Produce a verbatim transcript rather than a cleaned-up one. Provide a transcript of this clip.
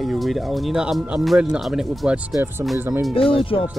You read it out, and you know, I'm, I'm really not having it with words today for some reason. I'm even Build your